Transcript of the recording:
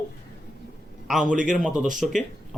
আওয়ামী লীগের মতাদর্শকে।